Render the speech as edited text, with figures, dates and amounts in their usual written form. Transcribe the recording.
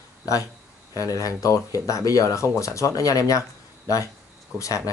Đây, hàng này là hàng tồn, hiện tại bây giờ là không còn sản xuất nữa nha anh em nha. Đây, cục sạc này.